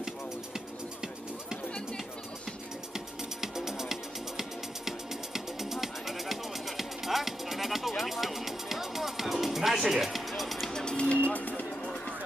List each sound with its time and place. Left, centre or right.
2.9 s music: centre
10.7 s music: centre
11.0 s vehicle: left